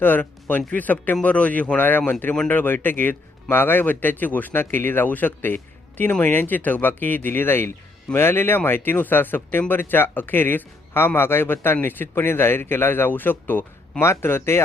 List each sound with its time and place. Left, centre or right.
0.0 s speech: left
14.0 s speech: left